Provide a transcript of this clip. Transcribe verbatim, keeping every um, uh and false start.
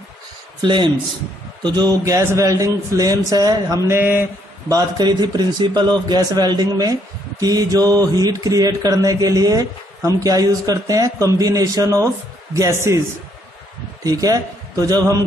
flames. तो जो gas welding flames है, हमने बात करी थी principle of gas welding में कि जो हीट क्रिएट करने के लिए हम क्या यूज करते हैं, combination of gases. ठीक है, तो जब हम।